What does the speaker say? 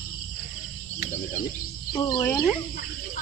Dami-dami. Oo, ayan.